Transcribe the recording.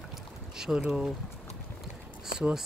Solo.